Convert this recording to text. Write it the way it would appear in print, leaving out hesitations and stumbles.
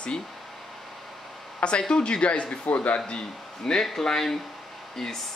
See, as I told you guys before that the neckline is